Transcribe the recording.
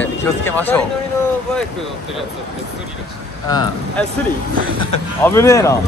気をつけましょう。二人乗りのバイク乗ってるやつだってスリらしい。うん。え、スリ？危ねえな。